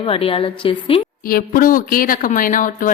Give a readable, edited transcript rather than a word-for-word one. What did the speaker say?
వడియాలు వచ్చేసి ఎప్పుడు ఒకే రకమైన.